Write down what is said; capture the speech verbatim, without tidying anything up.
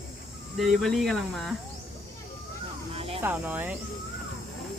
เดลิเวอรี่กำลังมา มาแล้ว สาวน้อย